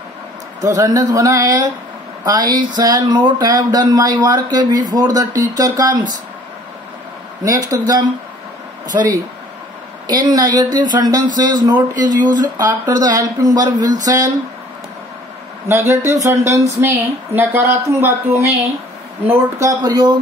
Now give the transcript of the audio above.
तो सेंटेंस बना है I shall not have done my work before the teacher comes. Next exam, sorry, in negative sentences not is used after the helping verb will shall. Negative sentence में, नकारात्मक वाक्यों में note का प्रयोग।